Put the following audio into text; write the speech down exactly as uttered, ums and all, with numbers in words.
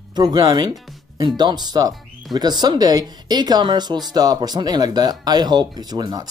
programming and don't stop, because someday e-commerce will stop or something like that. I hope it will not.